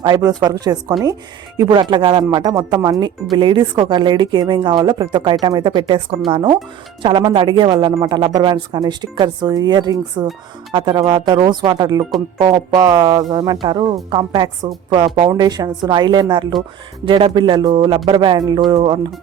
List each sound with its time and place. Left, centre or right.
0.0 s speech: centre